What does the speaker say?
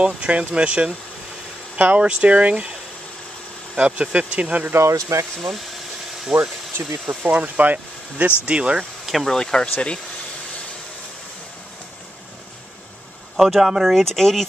Transmission, power steering, up to $1,500 maximum. Work to be performed by this dealer, Kimberly Car City. Odometer reads 80.